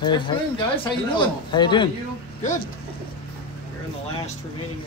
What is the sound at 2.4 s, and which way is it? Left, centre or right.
Speech, left.